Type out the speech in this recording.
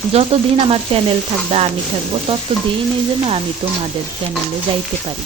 যতদিন আমার চ্যানেল থাকবে, আমি থাকবো, ততদিন এই জন্য আমি তোমাদের চ্যানেলে যাইতে পারি।